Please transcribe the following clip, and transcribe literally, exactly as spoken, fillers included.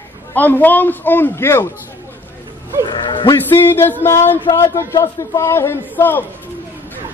On one's own guilt. We see this man try to justify himself.